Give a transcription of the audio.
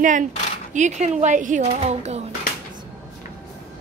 Then you can wait here. I'll go on.